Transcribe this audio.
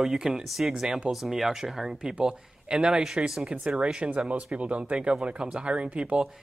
You can see examples of me actually hiring people. And then I show you some considerations that most people don't think of when it comes to hiring people.